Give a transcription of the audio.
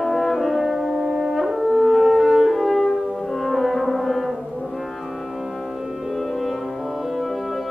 (no speech)